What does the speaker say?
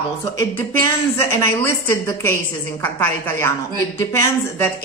So it depends, and I listed the cases in Cantare Italiano. Right. It depends that